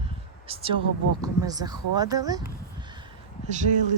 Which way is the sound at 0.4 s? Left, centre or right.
Centre.